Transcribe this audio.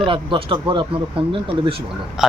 রাত 10টার পরে আপনারা ফোন দেন, তাহলে বেশি ভালো।